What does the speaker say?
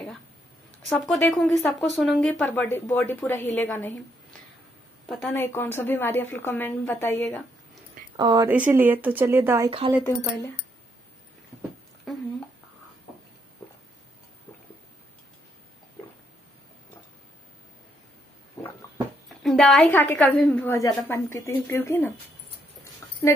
सबको देखूंगी, सबको सुनूंगी, पर बॉडी पूरा हिलेगा नहीं। पता नहीं कौन सा बीमारी, आप लोग कमेंट में बताइएगा। और इसीलिए तो चलिए दवाई खा लेते हूँ पहले। दवाई खा के कभी भी बहुत ज्यादा पानी पीती हूँ, क्योंकि ना।